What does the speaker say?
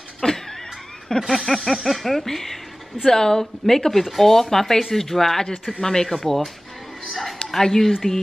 So makeup is off. My face is dry. I just took my makeup off. I used the